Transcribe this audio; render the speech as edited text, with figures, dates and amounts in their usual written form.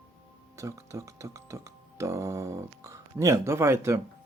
Так. Ні, давайте.